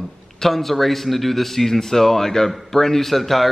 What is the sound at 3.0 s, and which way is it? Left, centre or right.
Speech, centre.